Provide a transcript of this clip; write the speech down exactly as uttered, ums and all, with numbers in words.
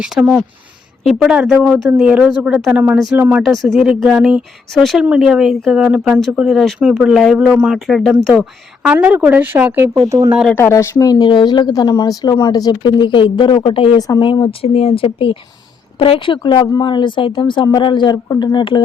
ఇష్టమో ఇప్పుడు అర్థమవుతుంది. ఏ రోజు కూడా తన మనసులో మాట సుధీర్కి కానీ సోషల్ మీడియా వేదిక కానీ పంచుకొని రష్మి ఇప్పుడు లైవ్లో మాట్లాడడంతో అందరూ కూడా షాక్ అయిపోతూ ఉన్నారట. రష్మి ఇన్ని రోజులకు తన మనసులో మాట చెప్పింది, ఇక ఇద్దరు ఒకటయ్యే సమయం వచ్చింది అని చెప్పి ప్రేక్షకులు, అభిమానులు సైతం సంబరాలు జరుపుకుంటున్నట్లుగా.